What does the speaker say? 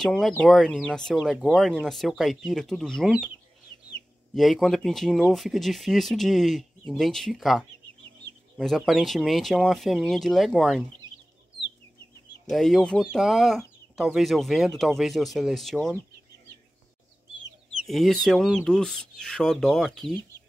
É um Leghorn, nasceu Leghorn, nasceu caipira, tudo junto. E aí quando é pintinho novo fica difícil de identificar. Mas aparentemente é uma fêmea de Leghorn. Daí eu vou estar, talvez eu vendo, talvez eu seleciono. Esse é um dos xodó aqui.